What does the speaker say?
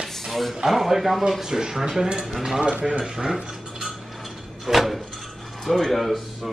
I don't like gumbo because there's shrimp in it. I'm not a fan of shrimp, but Zoe does, so.